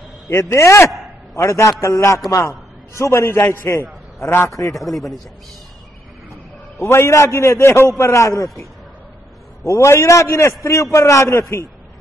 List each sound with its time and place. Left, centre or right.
0.5 s a man's voice: left
4.7 s speech: centre
6.8 s a man's voice: left
9.7 s a man's voice: left